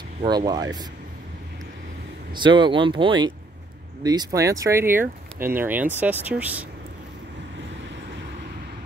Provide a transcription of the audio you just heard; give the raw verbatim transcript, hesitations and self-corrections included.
were alive. So at one point, these plants right here and their ancestors